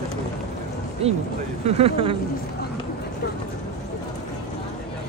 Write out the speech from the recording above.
いいの？